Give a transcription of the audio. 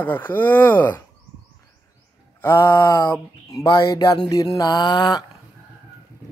ก็คือ ใบดันดินนะ